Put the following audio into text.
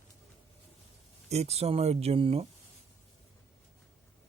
এক সময়ের জন্য।